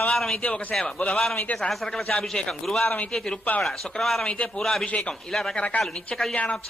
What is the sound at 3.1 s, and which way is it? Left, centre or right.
A man's voice, centre.